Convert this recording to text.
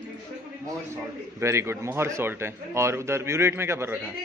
Mohr salt. Very good, Mohr salt है। और उधर ब्यूरेट में क्या भर रखा है?